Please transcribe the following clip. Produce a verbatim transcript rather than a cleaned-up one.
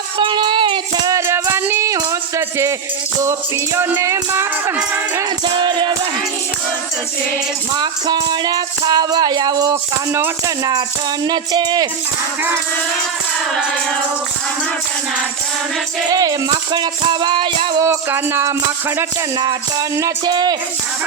માખણ ધરવાની હોશ છે, ગોપીઓને માખણ ધરવાની હોશ છે. માખણ ખાવા આવો કાનો ટનાટન છે. એ માખણ ખાવા આવો કાના, માખણ ટનાટન છે.